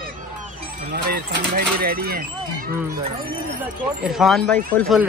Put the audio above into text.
हमारे इरफान भाई भी रेडी हैं। इरफान भाई फुल।